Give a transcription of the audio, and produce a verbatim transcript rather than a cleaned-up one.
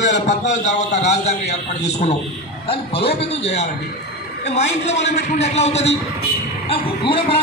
వేల పద్నాలుగు తర్వాత రాజధానిని ఏర్పాటు చేసుకున్నాం. దాన్ని బలోపేతం చేయాలండి. మా ఇంట్లో మనం పెట్టుకుంటే ఎట్లా అవుతుంది? ఉమ్మడి.